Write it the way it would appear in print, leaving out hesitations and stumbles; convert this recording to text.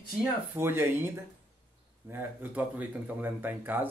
Tinha folha ainda, né? Eu tô aproveitando que a mulher não tá em casa.